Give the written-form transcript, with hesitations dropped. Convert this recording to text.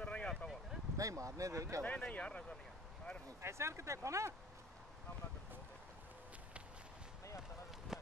नहीं आता वो। नहीं मारने दे क्या? नहीं नहीं यार, नजर नहीं आता। ऐसे करके देखो ना। नहीं आता।